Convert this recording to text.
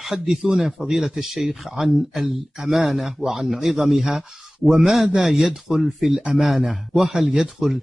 حدثونا فضيلة الشيخ عن الأمانة وعن عظمها، وماذا يدخل في الأمانة، وهل يدخل